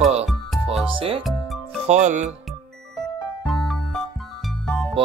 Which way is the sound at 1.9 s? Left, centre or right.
Centre.